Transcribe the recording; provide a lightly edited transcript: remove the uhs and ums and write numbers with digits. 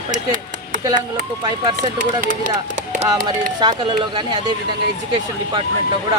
ఇప్పటికే వికలాంగులకు 5% కూడా వివిధ మరి శాఖలలో కానీ అదేవిధంగా ఎడ్యుకేషన్ డిపార్ట్మెంట్లో కూడా.